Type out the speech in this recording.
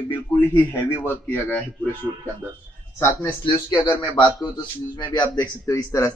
बिल्कुल ही heavy work किया गया है पूरे सूट के अंदर। साथ में स्लीव्स की अगर मैं बात करूँ तो स्लीव्स में भी आप देख सकते हो इस तरह।